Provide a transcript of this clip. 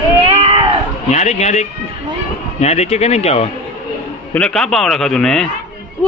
यहाँ देख, यहाँ देख, यहाँ देख के कहने क्या हुआ? तूने कहाँ पाँव रखा तूने?